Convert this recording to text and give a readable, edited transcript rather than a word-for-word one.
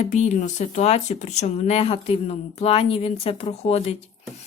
Стабільну ситуацію, причому в негативному плані він це проходить.